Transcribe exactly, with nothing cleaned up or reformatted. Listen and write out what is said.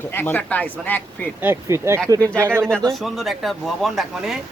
একটা টাইলস মানে এক ফিট, এক ফিট, এক ফিটের এক ফিট জায়গার ভিতরে এত জায়গার মধ্যে সুন্দর একটা ভবন ডাক মানে।